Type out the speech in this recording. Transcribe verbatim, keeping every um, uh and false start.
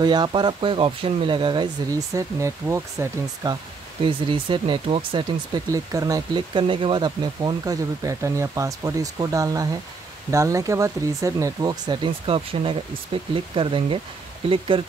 तो यहाँ पर आपको एक ऑप्शन मिलेगा guys reset network settings का। तो इस reset network settings पे क्लिक करना है। क्लिक करने के बाद अपने फ़ोन का जो भी पैटर्न या पासवर्ड इसको डालना है। डालने के बाद reset network settings का ऑप्शन आएगा, इस पर क्लिक कर देंगे। क्लिक कर।